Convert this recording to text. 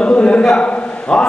కనుక ఆ.